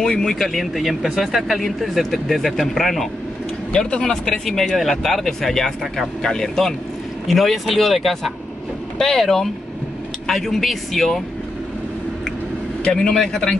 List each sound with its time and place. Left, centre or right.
0.0 s speech: centre
4.0 s speech: centre
4.5 s speech: centre
7.2 s speech: centre
8.9 s speech: centre
12.9 s speech: centre